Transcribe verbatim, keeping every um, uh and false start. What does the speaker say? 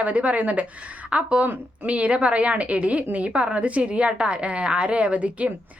പറയുന്നുണ്ട്. അപ്പോൾ മീര പറയാണ്, എടി നീ പറഞ്ഞത് ശരിയാട്ടാ, ആ രേവതിക്ക്.